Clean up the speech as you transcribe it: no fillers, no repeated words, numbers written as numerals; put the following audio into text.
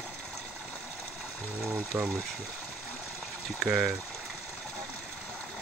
Вон там еще втекает.